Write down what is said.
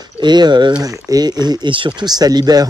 Et surtout, ça libère.